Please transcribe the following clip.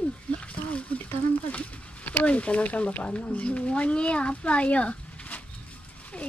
Nggak tahu, ditanam kali. Ditanam sama Bapak Anang. Semuanya apa ya?